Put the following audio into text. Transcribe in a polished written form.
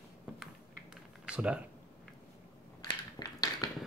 Sådär.